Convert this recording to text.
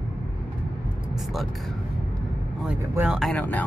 Let's look. I'll leave it. Well, I don't know.